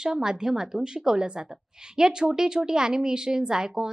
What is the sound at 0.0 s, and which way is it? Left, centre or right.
Speech, centre.